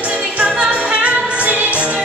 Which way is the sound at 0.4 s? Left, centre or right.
Right.